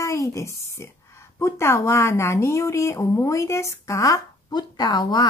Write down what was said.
いです。豚は何より重いですか? 豚は.